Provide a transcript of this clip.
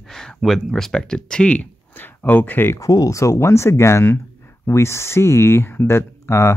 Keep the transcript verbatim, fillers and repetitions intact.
with respect to t. Okay, cool. So once again, we see that uh,